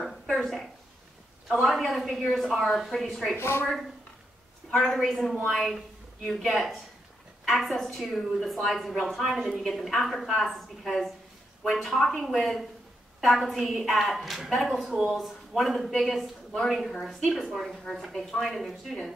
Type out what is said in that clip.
Thursday. A lot of the other figures are pretty straightforward. Part of the reason why you get access to the slides in real time and then you get them after class is because when talking with faculty at medical schools, one of the biggest learning curves, steepest learning curves that they find in their students.